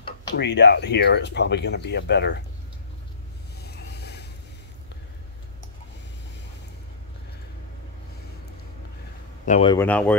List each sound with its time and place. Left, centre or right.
0.3 s speech: left
3.5 s a sound: left
9.5 s a man's voice: left
9.8 s speech: centre